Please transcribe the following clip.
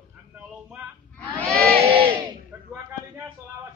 Amin Allahumma. Amin. Kedua kalinya sholawat.